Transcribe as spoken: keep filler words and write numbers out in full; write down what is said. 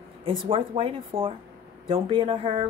It's worth waiting for. Don't be in a hurry.